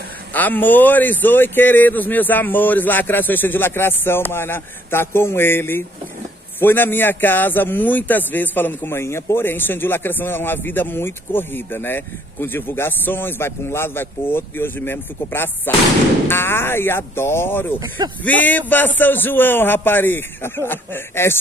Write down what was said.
Amores, oi queridos, meus amores, lacração, de lacração, mana, tá com ele. Foi na minha casa muitas vezes falando com manhinha, porém, Xandinho Lacração é uma vida muito corrida, né? Com divulgações, vai pra um lado, vai pro outro, e hoje mesmo ficou pra sala. Ai, adoro! Viva São João, rapariga! É.